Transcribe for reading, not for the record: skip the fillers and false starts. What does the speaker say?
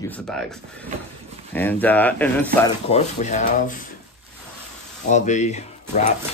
Use the bags. And inside, of course, we have all the wrapped.